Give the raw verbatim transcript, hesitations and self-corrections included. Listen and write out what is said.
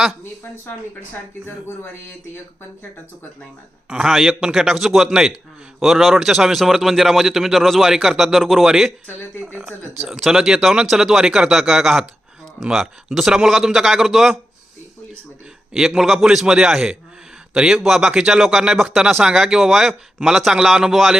मी पण स्वामीकडे सारखी जर गुरुवारी येते, एक पण खेटा चुकत नाही माझा. हां, एक पण खेटाक चुकवत नाहीत. ओरडा रोडच्या स्वामी समर्थ मंदिरामध्ये तुम्ही दररोज वारी करता, दर गुरुवारी. चलत येते, चलत जाते. चलत येता ना, चलत वारी करता का का आहात? बर. दुसरा मुलगा तुमचा काय करतो? ते पोलीसमध्ये. एक मुलगा पोलीसमध्ये आहे. तर हे बा- बाकीच्या लोकांना, भक्तांना सांगा की बाबा, मला चांगला अनुभव आले.